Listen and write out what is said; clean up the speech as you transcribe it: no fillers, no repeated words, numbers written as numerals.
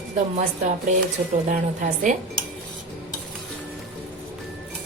એકદમ મસ્ત આપણે છૂટો દાણો થશે.